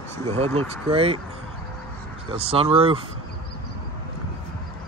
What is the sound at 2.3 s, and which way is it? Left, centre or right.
Speech, centre.